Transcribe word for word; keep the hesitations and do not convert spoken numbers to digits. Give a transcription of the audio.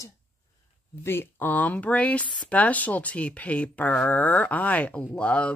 The Ombre Specialty Paper. I love